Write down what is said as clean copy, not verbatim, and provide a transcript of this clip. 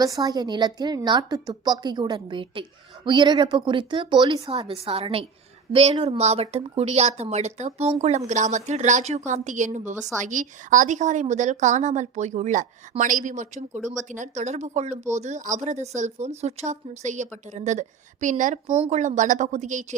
விவசாய நிலத்தில் நாட்டு துப்பாக்கியுடன் வேட்டை. உயிரிழப்பு குறித்து போலீசார் விசாரணை. வேலூர் மாவட்டம் குடியாத்தம் அடுத்த பூங்குளம் கிராமத்தில் ராஜீவ்காந்தி என்னும் விவசாயி அதிகாலை முதல் காணாமல் போயுள்ளார். மனைவி மற்றும் குடும்பத்தினர் தொடர்பு கொள்ளும் போது அவரது செல்போன் சுவிட்ச் ஆஃப் செய்யப்பட்டிருந்தது. பின்னர் பூங்குளம் வனப்பகுதியைச்